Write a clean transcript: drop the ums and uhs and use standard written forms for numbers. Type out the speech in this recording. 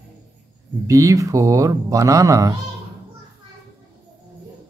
B for banana.